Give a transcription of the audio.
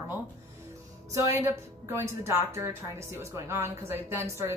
So I ended up going to the doctor trying to see what was going on because I then started